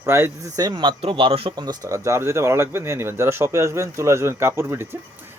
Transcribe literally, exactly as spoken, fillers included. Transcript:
Price দিচ্ছে same, মাত্র বারোশো পঞ্চাশ টাকা। যার যেটা ভালো লাগবে নিয়ে নেবেন। যারা শপে আসবেন, চলে আসবেন কাপড় বিডিতে।